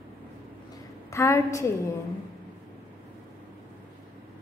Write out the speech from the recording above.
13.